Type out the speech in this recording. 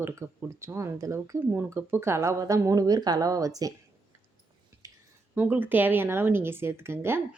ஒரு கப் குடித்தோம். அந்தளவுக்கு 3 கப்புக்கு அளவாக தான் 3 பேருக்கு அளவாக வச்சேன். உங்களுக்கு தேவையான அளவு நீங்கள் சேர்த்துக்கோங்க.